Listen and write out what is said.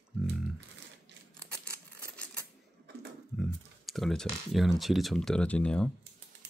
떨어져. 이거는 질이 좀 떨어지네요.